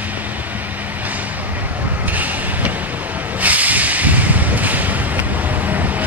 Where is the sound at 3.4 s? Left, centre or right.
Right.